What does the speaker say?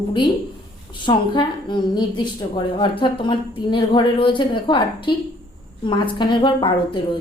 পুরোপুরি সংখ্যা নির্দিষ্ট করে। অর্থাৎ তোমার 3-এর ঘরে রয়েছে দেখো, আর ঠিক মাঝখানের ঘর 12-তে রয়েছে।